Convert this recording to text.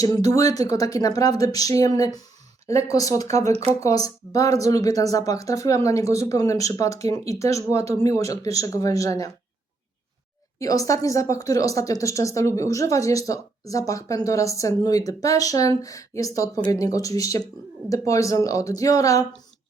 Mdły, tylko taki naprawdę przyjemny, lekko słodkawy kokos. Bardzo lubię ten zapach. Trafiłam na niego zupełnym przypadkiem i też była to miłość od pierwszego wejrzenia. I ostatni zapach, który ostatnio też często lubię używać, jest to zapach Pendora Scent Nuit de Passion. Jest to odpowiednik oczywiście The Poison od Diora.